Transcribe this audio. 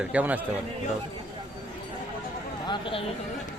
কেমন আসতে পারে মোটামুটি?